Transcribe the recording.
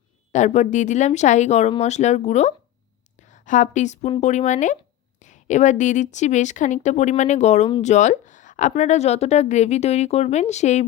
তারপর দিয়ে দিলাম শাহি গরম মশলার গুঁড়ো হাফ টিস্পুন পরিমাণে। এবার দিয়ে দিচ্ছি বেশ খানিকটা পরিমাণে গরম জল। আপনারা যতটা গ্রেভি তৈরি করবেন সেই